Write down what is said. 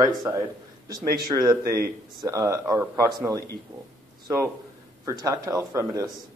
Right side, just make sure that they are approximately equal. So for tactile fremitus,